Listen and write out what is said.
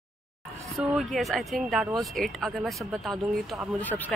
So yes, I think that was it. अगर मैं सब बता दूंगी तो आप मुझे सब्सक्राइब।